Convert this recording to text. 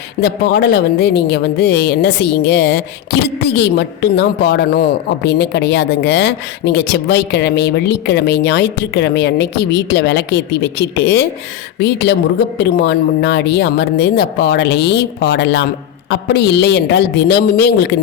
இந்த பாடலை வந்து நீங்கள் வந்து என்ன செய்யுங்க, கிருத்திகை மட்டும்தான் பாடணும் அப்படின்னு கிடையாதுங்க. நீங்கள் செவ்வாய்க்கிழமை, வெள்ளிக்கிழமை, ஞாயிற்றுக்கிழமை அன்னைக்கு வீட்டில் விளக்கேற்றி வச்சுட்டு வீட்டில் முருகப்பெருமான் முன்னாடி அமர்ந்து இந்த பாடலை பாடலாம். அப்படி இல்லை என்றால் தினமுமே உங்களுக்கு.